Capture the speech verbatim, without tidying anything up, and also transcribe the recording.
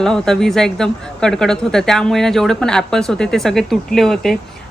होता, विजा एकदम कडकडत होत्या, त्यामुळे ना जेवढे पण ॲपल्स होते ते सगळे तुटले होते.